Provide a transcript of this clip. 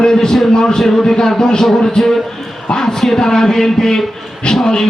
দেশের মানুষের অধিকার ধ্বংস করেছে। আজকে তারা বিএনপি সহযোগিতা।